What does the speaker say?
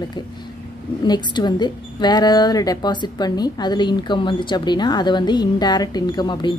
Next வந்து வேறு ஏதாவது டெபாசிட் பண்ணி அதில் இன்கம் வந்துச்சு அப்படின்னா அதை வந்து இன்டைரக்ட் இன்கம் அப்படின்னு.